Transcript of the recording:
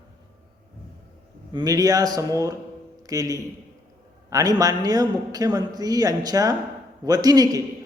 मीडियासमोर केली आणि माननीय मुख्यमंत्री यांच्या वतीने केली.